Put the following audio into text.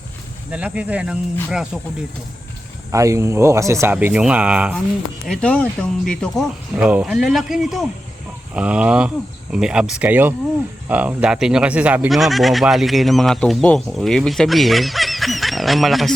Lalaki kaya ng braso ko dito. Ay, yung, oh, kasi sabi nyo nga. Itong dito ko. Oo. Ang lalaki nito. Ah, may abs kayo. Oo. Ah, dati nyo kasi sabi nyo nga, bumabali kayo ng mga tubo. O, ibig sabihin, malakas.